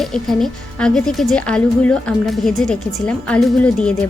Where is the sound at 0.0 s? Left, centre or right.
Centre.